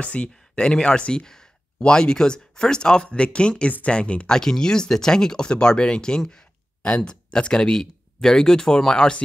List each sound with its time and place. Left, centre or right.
0.0 s speech: left